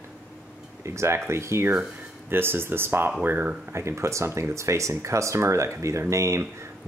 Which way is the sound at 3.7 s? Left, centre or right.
Right.